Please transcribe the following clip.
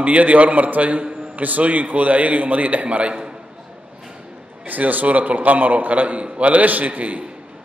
Ambiyadii hormartay qisooyinkooda ayagii ummadihii dhex maray, sida Suuratu Alqamar oo kale, iyo waa laga sheekeeyey.